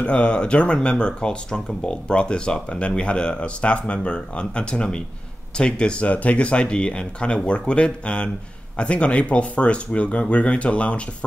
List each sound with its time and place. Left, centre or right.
0.0 s speech: left